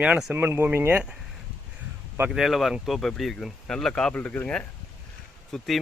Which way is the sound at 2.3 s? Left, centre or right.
Centre.